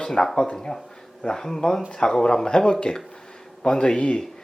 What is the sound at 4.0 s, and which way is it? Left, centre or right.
Speech, left.